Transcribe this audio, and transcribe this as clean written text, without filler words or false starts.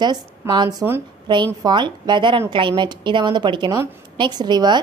Monsoon, rainfall, weather and climate இதை வந்து படிக்கணும். Next river.